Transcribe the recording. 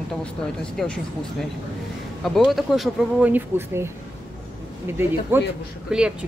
Того стоит, он всегда очень вкусный. А было такое, что пробовала невкусный медовик. Вот хлебчик.